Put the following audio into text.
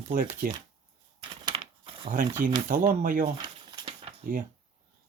Комплекті гарантійний талон Майо і.